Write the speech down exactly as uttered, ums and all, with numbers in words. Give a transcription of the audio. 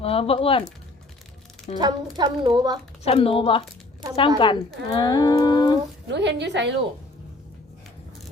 เออบ่อ้วน ช้ำช้ำหนูบ่ ซ้ำหนูบ่ซ้ำกันเออ หนูเห็นอยู่ไสลูก